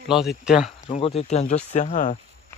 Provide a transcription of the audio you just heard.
Lo thì tiền, chúng có thì tiền cho xe hả?